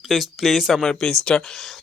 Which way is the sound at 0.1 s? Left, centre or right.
Centre.